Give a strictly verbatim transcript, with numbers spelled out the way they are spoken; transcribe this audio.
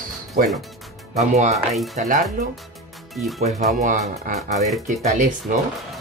Bueno, vamos a, a instalarlo y pues vamos a, a, a ver qué tal es, ¿no?